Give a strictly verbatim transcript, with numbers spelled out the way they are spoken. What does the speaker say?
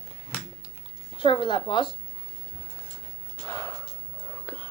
Sorry for that pause.